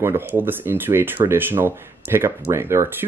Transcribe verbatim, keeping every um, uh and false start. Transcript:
Going to hold this into a traditional pickup ring. There are two